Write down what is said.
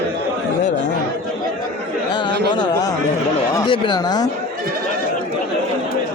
లేరా? బాగున్నారా? ఎంత చెప్పినానా?